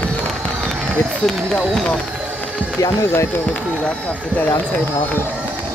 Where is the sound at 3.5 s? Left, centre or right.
Centre.